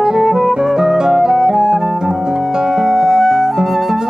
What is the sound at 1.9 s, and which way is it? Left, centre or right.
Music, centre.